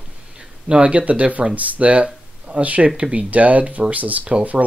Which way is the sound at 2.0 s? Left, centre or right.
Centre.